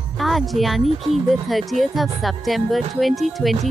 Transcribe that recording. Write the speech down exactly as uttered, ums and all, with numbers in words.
आज यानी कि the thirtieth of September twenty twenty.